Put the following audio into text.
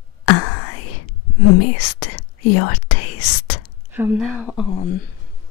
I missed your taste. From now on.